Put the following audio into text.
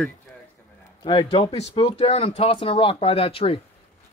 All right, don't be spooked, Aaron. I'm tossing a rock by that tree.